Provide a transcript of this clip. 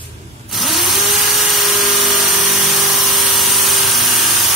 (no speech)